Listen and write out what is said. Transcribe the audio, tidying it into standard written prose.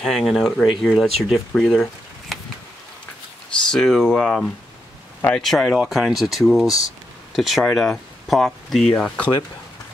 Hanging out right here, that's your diff breather. So I tried all kinds of tools to try to pop the clip.